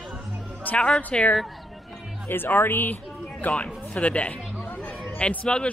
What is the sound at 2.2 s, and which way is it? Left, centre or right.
Speech, left.